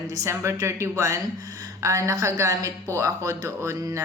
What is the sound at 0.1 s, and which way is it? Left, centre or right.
Speech, right.